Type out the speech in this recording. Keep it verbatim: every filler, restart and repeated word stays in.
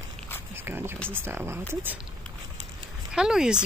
Ich weiß gar nicht, was es da erwartet. Hallo, ihr